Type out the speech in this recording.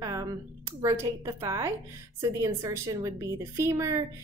rotate the thigh. So the insertion would be the femur.